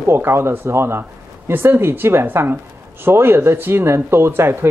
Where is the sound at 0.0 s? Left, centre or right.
Right.